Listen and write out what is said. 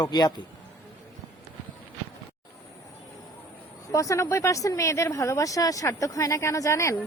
পরকীয়াতে। 95% মেয়েদের ভালোবাসা সার্থক হয় না কেন জানেন?